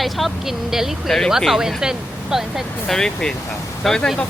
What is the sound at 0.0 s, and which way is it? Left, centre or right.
Speech, centre.